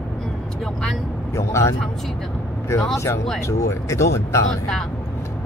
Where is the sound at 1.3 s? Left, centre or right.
Left.